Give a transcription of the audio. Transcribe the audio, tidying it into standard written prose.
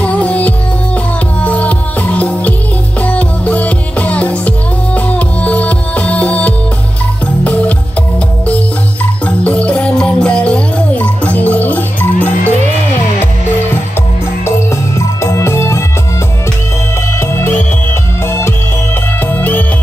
Putra Mandala lo iki. Yeah.